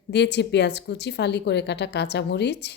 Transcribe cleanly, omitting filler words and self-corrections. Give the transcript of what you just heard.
দিয়েছি পেঁয়াজ কুচি, ফালি করে কাটা কাঁচামরিচ।